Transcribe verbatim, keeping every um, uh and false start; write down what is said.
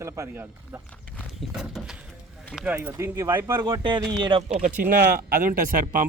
పది కాదు. దా. ఇట్లా ఇగో దీనికి వైపర్ కొట్టేది ఈడ ఒక చిన్న అది ఉంటుంది సార్, పంప్.